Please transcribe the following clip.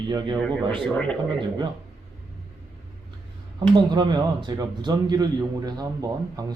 이야기하고 말씀을 하면 되고요. 한번 그러면 제가 무전기를 이용을 해서 한번.